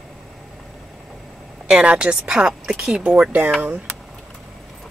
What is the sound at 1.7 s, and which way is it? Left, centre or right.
A woman's voice, right.